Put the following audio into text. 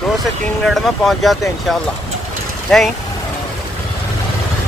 2 से 3 मिनट में पहुंच जाते हैं इंशाअल्लाह। नहीं।